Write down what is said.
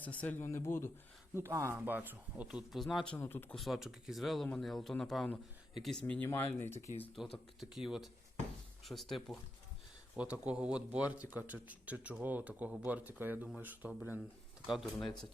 Сильно не буду. Ну, бачу, отут позначено, тут кусочок якийсь виломаний, але то, напевно, якийсь мінімальний такий, отак, такий от, щось типу отакого от бортика, чи чого такого бортика. Я думаю, що то, блін, така дурниця.